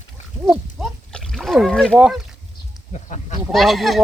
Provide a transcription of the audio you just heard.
อุ๊บ เอ้ย อยู่บ่ อยู่บ่ อยู่บ